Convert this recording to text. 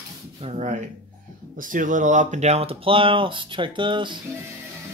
All right, let's do a little up and down with the plow. Let's check this.